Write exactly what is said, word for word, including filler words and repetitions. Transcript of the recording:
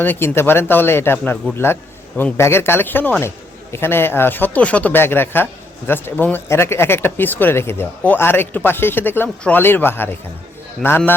কিনতে পারেন তাহলে এটা আপনার গুড লাক। এবং ব্যাগের কালেকশনও অনেক এখানে, আহ, শত শত ব্যাগ রাখা জাস্ট, এবং এরা এক একটা পিস করে রেখে দেওয়া। ও আর একটু পাশে এসে দেখলাম ট্রলির বাহার এখানে নানা।